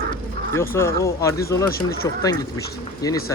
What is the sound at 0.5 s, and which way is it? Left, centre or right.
Speech, centre.